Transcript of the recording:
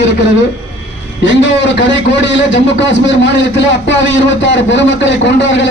இருக்கிறது. எங்க ஒரு கடை கோடியில ஜம்மு காஷ்மீர் மாநிலத்தில் அப்பாவி 26 பொதுமக்களை கொன்றார்கள்.